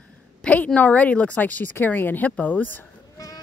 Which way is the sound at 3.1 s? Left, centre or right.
Left.